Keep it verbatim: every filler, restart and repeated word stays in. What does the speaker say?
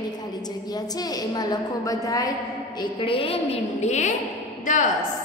ખાલી જગ્યા છે એમાં લખો બધાય, એકડે મીંડે દસ.